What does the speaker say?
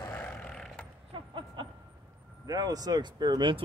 That was so experimental.